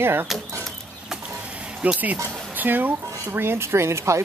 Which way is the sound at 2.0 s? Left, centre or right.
Right.